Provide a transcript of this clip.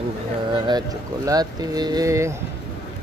Tsokolate.